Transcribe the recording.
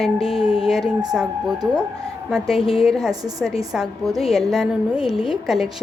Trendy earrings ಆಗ್ಬೋದು ಮತ್ತು hair accessories ಆಗ್ಬೋದು, ಎಲ್ಲನೂ ಇಲ್ಲಿ ಕಲೆಕ್ಷನ್.